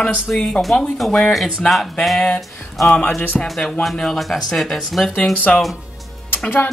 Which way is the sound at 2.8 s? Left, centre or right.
Left.